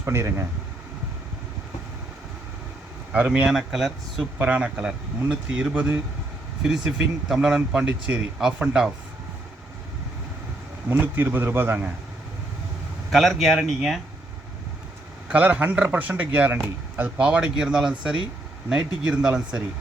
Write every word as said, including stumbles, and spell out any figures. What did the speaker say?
பண்ணிடுங்க. அருமையான கலர், சூப்பரான கலர். முந்நூற்றி இருபது, free shipping, Tamil Nadu, Pondicherry. Half and half, முந்நூற்றி இருபது ரூபாய் தாங்க. Colour கேரண்டிங்க, colour hundred percent guarantee. அது பாவாடைக்கு இருந்தாலும் சரி, நைட்டிக்கு இருந்தாலும் சரி.